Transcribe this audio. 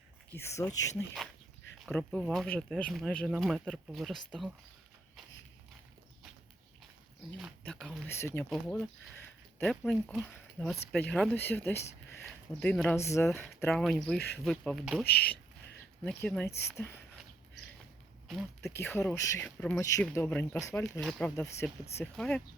Такий сочний. Кропива вже теж майже на метр повиростала. От така у нас сьогодні погода. Тепленько, 25 градусів десь. Один раз за травень випав дощ на кінець-то. От такий хороший. Промочив добренько асфальт, вже, правда, все підсихає.